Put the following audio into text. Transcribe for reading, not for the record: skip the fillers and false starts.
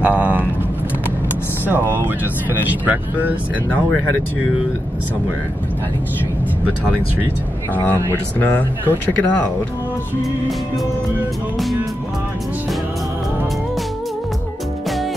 So we just finished breakfast and now we're headed to somewhere. Petaling Street. Petaling Street. We're just gonna go check it out.